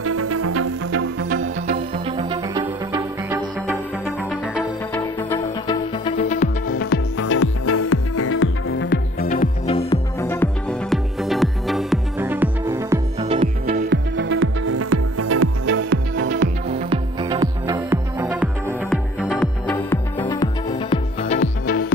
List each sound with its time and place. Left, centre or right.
0.0 s music: right
1.7 s music: right
2.6 s music: centre
4.6 s music: centre
5.7 s music: left
7.2 s music: left
9.3 s music: left
10.2 s music: centre
13.2 s music: right
13.7 s music: right
16.9 s music: centre
19.7 s music: centre
20.9 s music: left